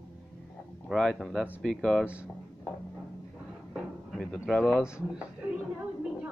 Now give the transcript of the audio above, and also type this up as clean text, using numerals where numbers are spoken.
Right and left speakers with the trebles.